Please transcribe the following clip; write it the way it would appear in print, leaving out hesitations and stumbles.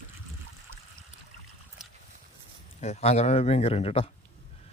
ആഞ്ചാണ് മീൻ കറിയുണ്ട് കേട്ടോ.